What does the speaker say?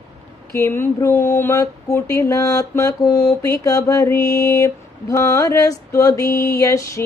किं ब्रूमः कुटिलात्मकोऽपि कबरी भारस्त्वदीयः।